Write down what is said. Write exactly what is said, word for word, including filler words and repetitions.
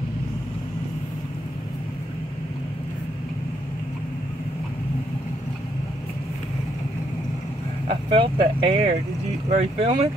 I felt the air. Did you? Are you filming?